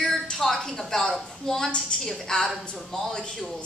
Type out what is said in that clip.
We're talking about a quantity of atoms or molecules.